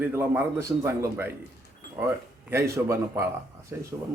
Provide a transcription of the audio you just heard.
त्याला मार्गदर्शन चांगलं पाहिजे. ह्या हिशोबानं पाळा, अशा हिशोबानं.